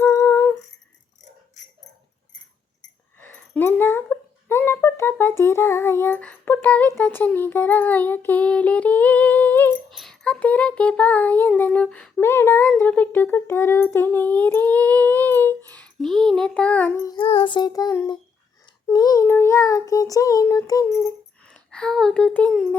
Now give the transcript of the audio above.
ನನ್ನ ಪುಟ್ಟ ಪತಿರಾಯ ಪುಟ್ಟವಿತ ಚೆನ್ನಿಗರಾಯ ಕೇಳಿರಿ, ಹತ್ತಿರಕ್ಕೆ ಬಾ ಎಂದನು, ಬೇಡ ಅಂದ್ರು ಬಿಟ್ಟು ಕೊಟ್ಟರು ತಿಳಿಯಿರಿ. ನೀನೆ ತಾನೇ ಆಸೆ ತಂದೆ, ನೀನು ಯಾಕೆ ಜೇನು ತಿಂದೆ, ಹೌದು ತಿಂದೆ.